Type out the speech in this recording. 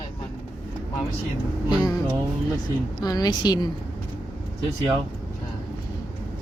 มันไม่ชิน มัน อ๋อไม่ชิน มันไม่ชิน เสียว ใช่